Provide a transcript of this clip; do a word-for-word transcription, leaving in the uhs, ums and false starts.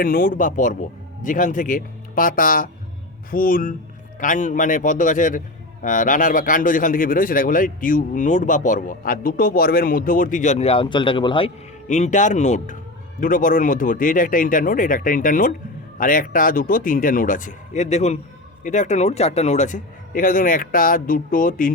Node বা পর্ব, যেখান থেকে পাতা, ফুল, কান মানে পদ্ম গাছের রানার বা কাণ্ড যেখান থেকে বেরোয় সেটাকে বলা হয় টিউ নোড বা পর্ব। আর দুটো পর্বের মধ্যবর্তী অঞ্চলটাকে বলা হয় ইন্টার নোড। দুটো পর্বের মধ্যবর্তী, এটা একটা ইন্টার নোড, এটা একটা ইন্টার নোড, আর একটা দুটো তিনটে নোড আছে। এর দেখুন এটা একটা নোড, চারটা নোড আছে। এখানে দেখুন একটা দুটো তিন।